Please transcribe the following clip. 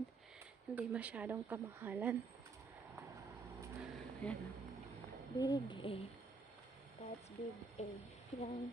Hindi masyadong kamahalan. Ayan. Big A. That's Big A. Yan.